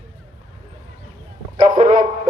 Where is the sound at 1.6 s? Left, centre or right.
Right.